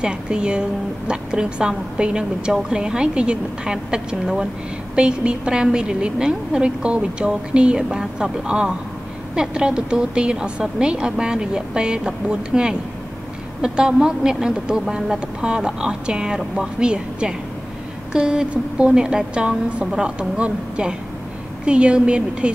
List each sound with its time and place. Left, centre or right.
0.0 s a woman's voice: centre